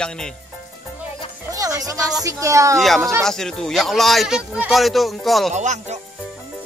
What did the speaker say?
Yang ini. Oh iya, masih asik ya. Iya, masih pasir itu. Ya Allah, itu engkol, itu engkol. Bawang, Cok.